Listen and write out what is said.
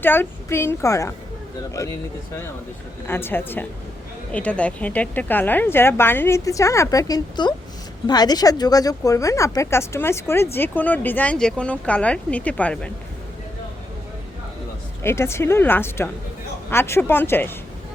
Digital print করা। যারা বানিয়ে নিতে চায় আমাদের সাথে। আচ্ছা, এটা দেখেন, এটা একটা কালার। যারা বানিয়ে নিতে চান আপনারা কিন্তু ভাইদের সাথে যোগাযোগ করবেন, আপনারা কাস্টমাইজ করে যে কোনো ডিজাইন, যে কোনো কালার নিতে পারবেন। এটা ছিল লাস্ট অন 850।